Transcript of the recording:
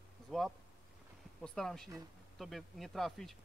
Złap. Postaram się tobie nie trafić.